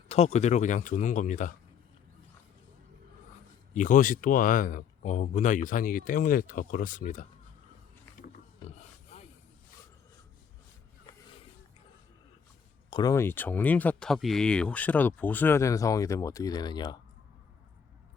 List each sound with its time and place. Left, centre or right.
0.1 s speech: left
3.8 s speech: left
9.1 s snake: left
12.9 s speech: centre